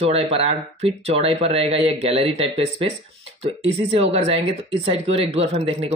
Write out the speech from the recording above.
चौड़ाई पर, 8 फीट चौड़ाई पर रहेगा ये गैलरी टाइप का स्पेस। तो इसी से होकर जाएंगे तो इस साइड की ओर एक डोर फ्रेम देखने को।